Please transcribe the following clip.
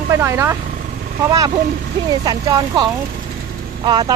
ไปหน่อยเนาะเพราะว่าพื้นที่สัญจรของ ต